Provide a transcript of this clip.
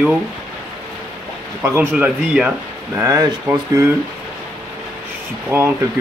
J'ai pas grand chose à dire, hein, mais je pense que je prends quelques